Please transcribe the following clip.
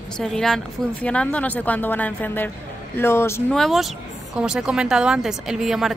Seguirán funcionando, no sé cuándo van a encender los nuevos. Como os he comentado antes, el videomarcador.